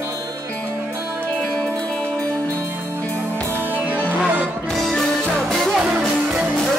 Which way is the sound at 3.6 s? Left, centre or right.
Right.